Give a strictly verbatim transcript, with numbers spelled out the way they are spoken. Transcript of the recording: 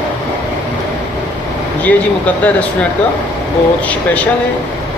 ये जी मुकद्दर रेस्टोरेंट का बहुत स्पेशल है।